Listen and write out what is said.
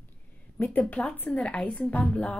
Mit dem Platzen der Eisenbahnblase.